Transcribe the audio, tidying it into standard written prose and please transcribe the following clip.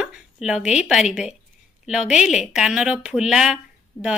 ଲଗେଇ ପାରିବେ। ଲଗେଇଲେ କାନର ଫୁଲା।